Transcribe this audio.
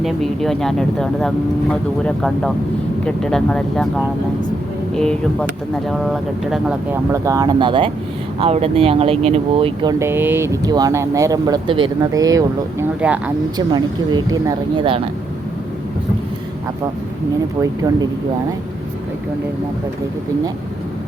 Video ഞാൻ എടുത്തു കണ്ടത്. അങ്ങ് ദൂരെ കണ്ടോ കെട്ടിടങ്ങളെല്ലാം കാണുന്നത്. 7ഉം 10ഉം നിലകളുള്ള കെട്ടിടങ്ങളൊക്കെ നമ്മൾ കാണുന്നത്. അവിടുന്ന് ഞങ്ങളിങ്ങനെ പോയിക്കൊണ്ടേയിരിക്കുവാണ്. നേരം വെളുത്ത് വരുന്നതേ ഉള്ളൂ. ഞങ്ങൾ 5 മണിക്ക് വീട്ടിൽ നിന്ന് ഇറങ്ങിയതാണ്. അപ്പം ഇങ്ങനെ പോയിക്കൊണ്ടിരിക്കുവാണ്. പോയിക്കൊണ്ടിരുന്നപ്പോഴത്തേക്ക് പിന്നെ.